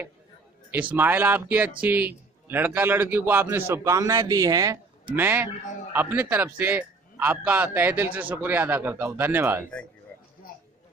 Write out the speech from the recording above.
Smile आपकी अच्छी, लड़का लड़की को आपने शुभकामनाएं दी हैं। मैं अपनी तरफ से आपका तहे दिल से शुक्रिया अदा करता हूँ। धन्यवाद।